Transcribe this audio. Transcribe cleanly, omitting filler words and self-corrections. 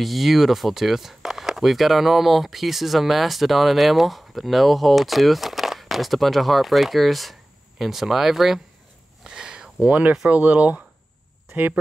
Beautiful tooth. We've got our normal pieces of mastodon enamel, but no whole tooth. Just a bunch of heartbreakers and some ivory. Wonderful little taper.